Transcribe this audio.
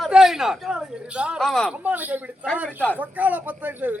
தேறினார். எறிந்தார். ஆமாம். அம்மானை கைப்பிடித்தார். கைப்பிடித்தார். சொக்கால பத்தை.